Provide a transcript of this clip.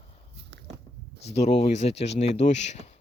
Здоровий затяжний дощ.